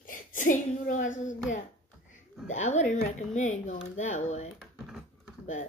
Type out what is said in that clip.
Same noodle I just got. I wouldn't recommend going that way, but.